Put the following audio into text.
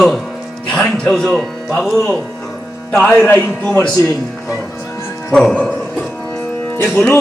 ध्यान ठेवजो बाबू, टाय राहीन तू मरशील. हो. एक बोलू.